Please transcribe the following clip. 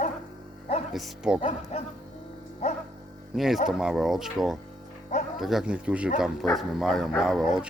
Jest spoko. Nie jest to małe oczko. Tak jak niektórzy tam powiedzmy mają małe oczko.